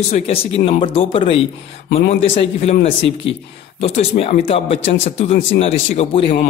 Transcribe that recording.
1981 की नंबर 2 पर रही मनमोहन देसाई की फिल्म नसीब की। दोस्तों इसमें अमिताभ बच्चन, शत्रुघ्न सिन्हा, ऋषि कपूर, हेमा।